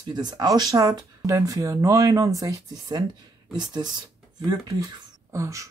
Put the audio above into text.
Wie das ausschaut. Und dann für 69 Cent ist das wirklich